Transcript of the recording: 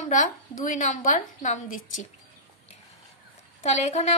আমরা 2 নাম্বার নাম দিচ্ছি। তাহলে এখানে।